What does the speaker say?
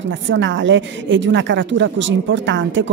Internazionale e di una caratura così importante.